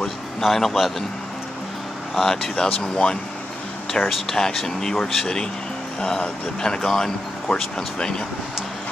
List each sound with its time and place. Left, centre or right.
0.0 s speech: centre
2.1 s speech: centre
2.5 s speech: centre
4.0 s speech: centre
4.4 s speech: centre